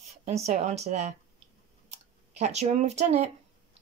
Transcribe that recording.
And sew it onto there. Catch you when we've done it.